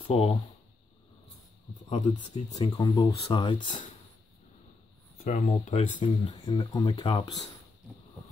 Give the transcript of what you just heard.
4. I've added heatsink on both sides, thermal paste on the caps.